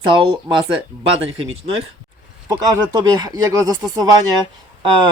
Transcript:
Całą masę badań chemicznych. Pokażę Tobie jego zastosowanie.